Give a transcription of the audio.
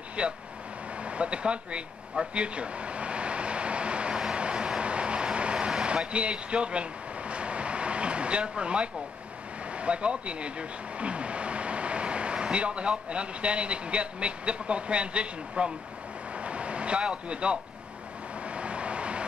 Ship, but the country, our future. My teenage children, Jennifer and Michael, like all teenagers, need all the help and understanding they can get to make the difficult transition from child to adult.